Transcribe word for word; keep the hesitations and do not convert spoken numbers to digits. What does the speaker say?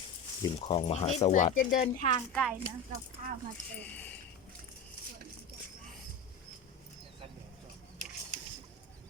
ริมคลองมหาสวัสดิ์ จะเดินทางไกลนะกับข้าวมาเต็ม